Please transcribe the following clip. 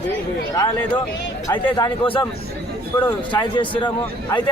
రాలేదు. అయితే దానికోసం ఇప్పుడు స్ట్రైక్ చేస్తున్నాము. అయితే.